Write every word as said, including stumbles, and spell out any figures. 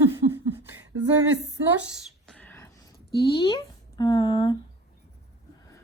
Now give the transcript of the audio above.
Звісно ж. І а,